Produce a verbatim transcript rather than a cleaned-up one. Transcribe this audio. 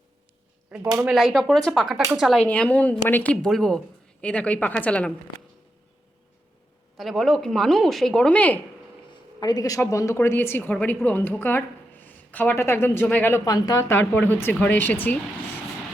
গরমে light off করেছে, পাখাটাকেও চালাইনি, এমন মানে কি বলবো। এই দেখো, এই পাখা চালালাম, তাহলে বলো কি মানুষ এই গরমে। আর এদিকে সব বন্ধ করে দিয়েছি, ঘরবাড়ি পুরো অন্ধকার। খাওয়াটা তো একদম জমে গেল পান্তা। তারপরে হচ্ছে ঘরে এসেছি।